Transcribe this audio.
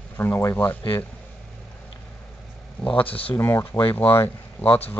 from the Wavelight pit. Lots of pseudomorphed Wavelight, lots of